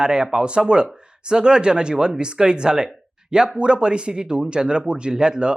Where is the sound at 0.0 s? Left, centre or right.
Right.